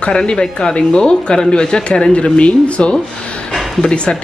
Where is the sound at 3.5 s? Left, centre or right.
Centre.